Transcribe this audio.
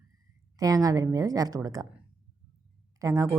തേങ്ങ തിരുമ്മിയത് ചേർത്ത് കൊടുക്കാം. തേങ്ങ.